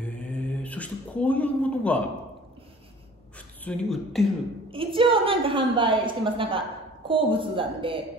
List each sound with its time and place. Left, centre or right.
0.0 s mantra: centre
3.3 s speech: centre
4.6 s a woman's voice: centre